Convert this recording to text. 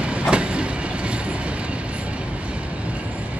(no speech)